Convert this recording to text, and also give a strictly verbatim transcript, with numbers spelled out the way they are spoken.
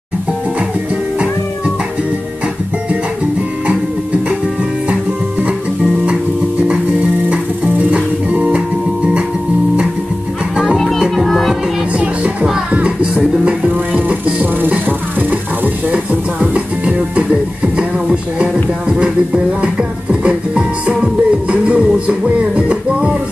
I wake up in the morning at six o'clock. They say there may be rain, but the sun is hot. I wish I had some time just to kill today. And I wish I had a dime for every bill I got to pay. Some days you lose, you win, the water's.